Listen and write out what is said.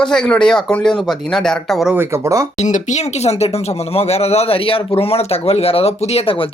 விவசாயிகளுடைய அக்கௌண்ட்லேயே வந்து பார்த்தீங்கன்னா டேரெக்டாக வரவு வைக்கப்படும். இந்த PM Kisan திட்டம் சம்பந்தமா வேற ஏதாவது அதிகாரப்பூர்வமான தகவல், வேற ஏதாவது புதிய தகவல்.